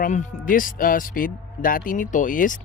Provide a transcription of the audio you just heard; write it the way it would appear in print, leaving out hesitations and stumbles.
From this speed, dati nito is